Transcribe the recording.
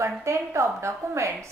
Content of documents.